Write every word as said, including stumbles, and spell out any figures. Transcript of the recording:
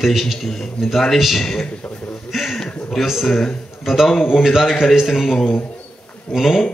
Aici niște medalii și vreau să vă dau o medalie care este numărul unu.